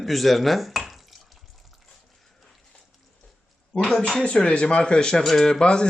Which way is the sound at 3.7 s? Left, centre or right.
Left.